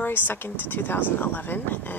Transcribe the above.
February 2nd, 2011,